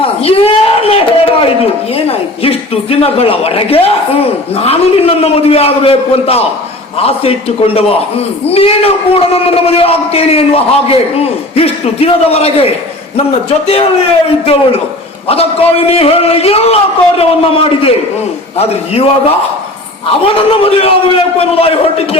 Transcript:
ಏನು ಹೇಮ ಇದು? ಏನಾಯ್ತು? ಇಷ್ಟು ದಿನಗಳವರೆಗೆ ನಾನು ನಿನ್ನನ್ನು ಮದುವೆ ಆಗಬೇಕು ಅಂತ ಆಸೆ ಇಟ್ಟುಕೊಂಡವ, ನೀನು ಕೂಡ ನನ್ನನ್ನು ಮದುವೆ ಆಗ್ತೇನೆ ಎನ್ನುವ ಹಾಗೆ ಇಷ್ಟು ದಿನದವರೆಗೆ ನನ್ನ ಜೊತೆಯಲ್ಲಿಯೇ ಇದ್ದವಳು. ಅದಕ್ಕಾಗಿ ನೀ ಹೇಳಿದ ಎಲ್ಲ ಕಾರ್ಯವನ್ನ ಮಾಡಿದೆ. ಆದ್ರೆ ಇವಾಗ ಅವನನ್ನು ಮದುವೆ ಆಗಬೇಕು ಎನ್ನುವುದಾಗಿ ಹೊರಟಿದ್ಯಾ.